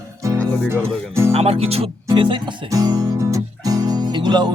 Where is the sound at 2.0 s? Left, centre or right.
Right.